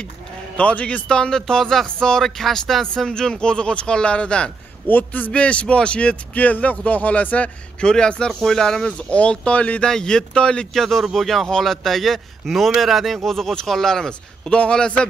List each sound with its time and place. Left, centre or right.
0.6 s speech: left
4.8 s a man's voice: left
5.3 s speech: left
9.8 s speech: centre
10.7 s a man's voice: centre; by 15.0 s left